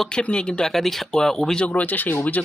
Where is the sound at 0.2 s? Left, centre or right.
Left.